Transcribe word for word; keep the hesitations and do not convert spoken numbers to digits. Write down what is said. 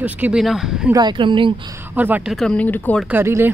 उसके बिना dry crumbling और water crumbling record कर ही लें।